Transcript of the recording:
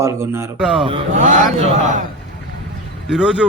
పాల్గొన్నారు. ఈరోజు.